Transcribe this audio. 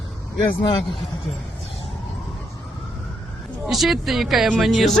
Я знаю, как это делается. І ще й тикає мені.